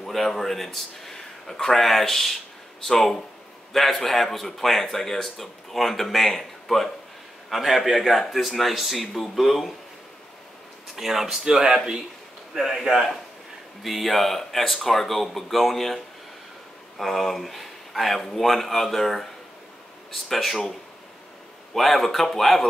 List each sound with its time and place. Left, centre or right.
0.0 s a man's voice: centre
11.0 s a man's voice: centre
12.5 s a man's voice: centre
17.0 s a man's voice: centre
21.7 s a man's voice: centre